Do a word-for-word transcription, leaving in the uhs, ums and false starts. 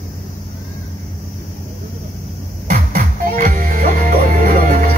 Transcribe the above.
百花繚乱。